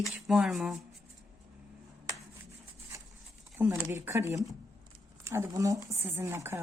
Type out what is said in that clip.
Var mı? Bunları bir karayım. Hadi bunu sizinle karalım.